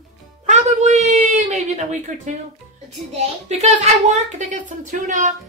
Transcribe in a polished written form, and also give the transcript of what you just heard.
Probably maybe in a week or two. Today? Because I work to get some tuna.